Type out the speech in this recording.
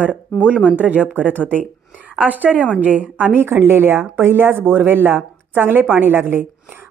मूलमंत्र जप करत होते. आश्चर्य म्हणजे आम्ही खणलेल्या पहिल्याच बोरवेलला चांगले पाणी लागले.